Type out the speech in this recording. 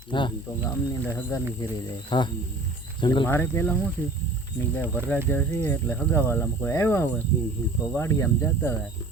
તો ગામની અંદર હગાની ઘેરે જાય. હા, જંગલ. મારે પેલા શું થયું, મેં કીધું વરરાજા છે એટલે હગાવાલામાં કોઈ આવ્યા હોય તો વાડી આમ જતા હોય.